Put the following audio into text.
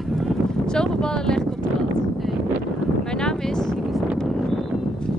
Zoveel ballen leg ik op de lat. Mijn naam is...